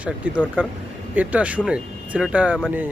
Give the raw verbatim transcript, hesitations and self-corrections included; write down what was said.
আসার কি দরকার? এটা শুনে ছেলেটা মানে।